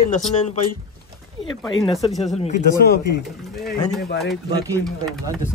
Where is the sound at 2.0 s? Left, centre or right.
Centre.